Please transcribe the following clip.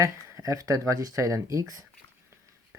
FT21X.